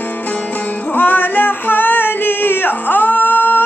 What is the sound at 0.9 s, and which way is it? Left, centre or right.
Music, left.